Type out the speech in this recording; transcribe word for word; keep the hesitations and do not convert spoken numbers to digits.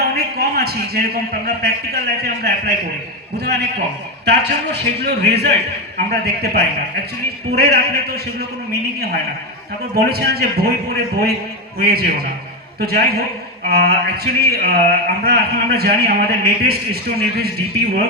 অনেক কম আছি যেরকম আমরা প্র্যাকটিক্যাল লাইফে আমরা অ্যাপ্লাই করি, বোধহয় অনেক কম। তার জন্য সেগুলোর রেজাল্ট আমরা দেখতে পাই না। অ্যাকচুয়ালি পড়ে রাখলে তো সেগুলো কোনো মিনিংই হয় না। তারপর বলেছে না যে বই পড়ে বই হয়ে যেও না। তো যাই হোক, অ্যাকচুয়ালি আমরা এখন আমরা জানি আমাদের latest stone age D P work.